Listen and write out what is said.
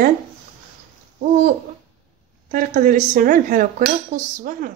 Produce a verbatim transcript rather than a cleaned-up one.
و الطريقة ديال الاستعمال بحال هكا، كل صباح.